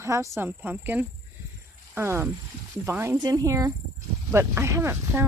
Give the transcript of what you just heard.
Have some pumpkin vines in here, but I haven't found.